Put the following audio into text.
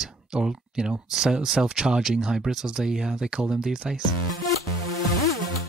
or, you know, self-charging hybrids, as they call them these days.